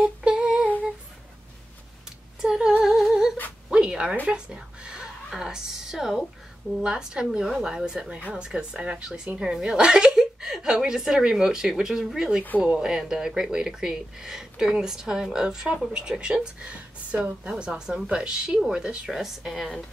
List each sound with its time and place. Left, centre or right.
0.0 s humming: centre
2.4 s female singing: centre
2.8 s humming: centre
3.7 s a sound: centre
4.3 s a woman's voice: centre
19.0 s a woman's voice: centre